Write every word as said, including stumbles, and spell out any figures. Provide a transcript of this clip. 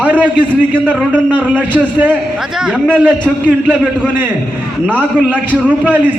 ఆరోగ్యశ్రీ కింద రెండున్నర లక్షలు వస్తే ఎమ్మెల్యే చెక్కు ఇంట్లో పెట్టుకొని నాకు లక్ష రూపాయలు.